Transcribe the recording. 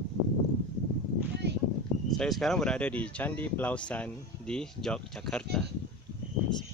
Saya sekarang berada di Candi Plaosan di Yogyakarta.